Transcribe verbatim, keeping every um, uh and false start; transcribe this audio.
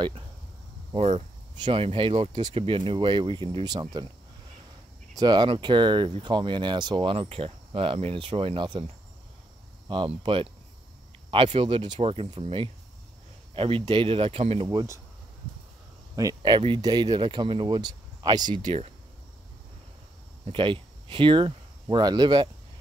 Or show him, hey, look, this could be a new way we can do something. So I don't care if you call me an asshole. I don't care. I mean, it's really nothing. Um, but I feel that it's working for me. Every day that I come in the woods, I mean, every day that I come in the woods, I see deer. Okay, here where I live at,